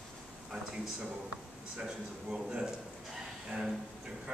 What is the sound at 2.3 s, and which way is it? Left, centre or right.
Speech, centre.